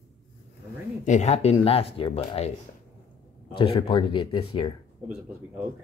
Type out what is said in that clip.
Alrighty. It happened last year, but I just reported it this year. It was supposed to be, oh, okay.